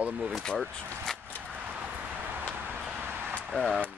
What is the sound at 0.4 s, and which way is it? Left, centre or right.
Speech, centre.